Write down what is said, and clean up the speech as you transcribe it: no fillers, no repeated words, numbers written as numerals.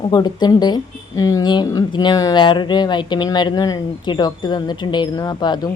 കൊടുത്തിട്ടുണ്ട്. ഇനി പിന്നെ വേറൊരു വൈറ്റമിൻ മരുന്നും എനിക്ക് ഡോക്ടർ തന്നിട്ടുണ്ടായിരുന്നു. അപ്പോൾ അതും.